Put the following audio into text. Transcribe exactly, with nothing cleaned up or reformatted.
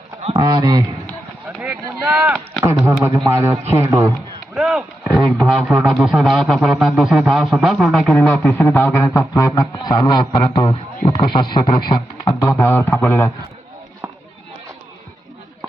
आणि मध्ये मारला चेंडू. एक धाव पूर्ण, दुसऱ्या धावाचा प्रयत्न, दुसरी धाव सुद्धा पूर्ण केलेली आहे. तिसरी धाव घेण्याचा प्रयत्न चालू आहे, परंतु उत्कृष्ट क्षेत्ररक्षण आणि दोन धावावर थांबवलेला आहे.